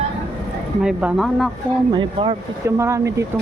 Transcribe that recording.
May banana ko, may barbecue. Marami dito.